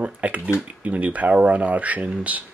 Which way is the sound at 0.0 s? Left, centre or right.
Right.